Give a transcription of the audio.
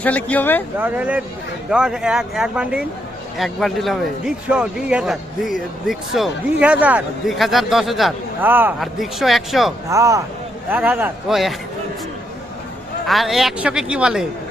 আসলে কি হবে? 10 হলে 10, এক বান্ডিল। এক বান্ডিল হবে। 150, 2000। দিকশো। 2000। 2000, 10,000। হ্যাঁ। আর দিকশো 100। হ্যাঁ, 1000। ও, আর 100কে কি বলে?